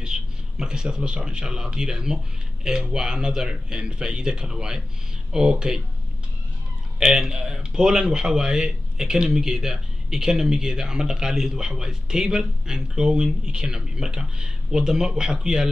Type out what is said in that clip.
Mayso. Marka sidaas la soco, insha Allah, haddii ilaahmo. Waa another faa'iido kale waaye. Okay, Poland waxa waaye economigeeda ama dhaqaalaheedu waxa waaye stable and growing economy. Marka wadamo waxaa ku yaala.